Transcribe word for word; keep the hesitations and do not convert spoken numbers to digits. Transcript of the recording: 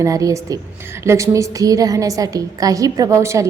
असते. लक्ष्मी स्थिर राहण्यासाठी काही प्रभावशाली.